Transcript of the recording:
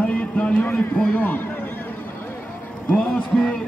Далёни поён бо аспи.